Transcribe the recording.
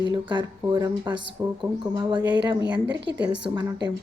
కర్పూరం, పసుపు, కుంకుమ వగైరా మీ అందరికీ తెలుసు. మనం.